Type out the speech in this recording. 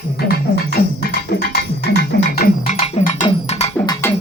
(no speech)